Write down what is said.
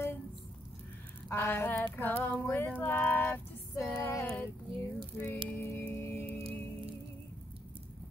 I have come with life to set you free.